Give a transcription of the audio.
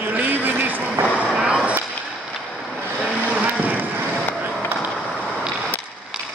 You leave in this one now, then you will have that.